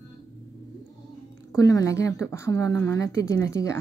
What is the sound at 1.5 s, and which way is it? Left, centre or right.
Speech, centre.